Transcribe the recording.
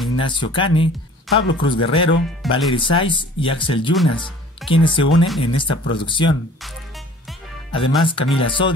Ignacio Cane, Pablo Cruz Guerrero, Valerie Saiz y Axel Yunas, quienes se unen en esta producción. Además, Camila Sodi.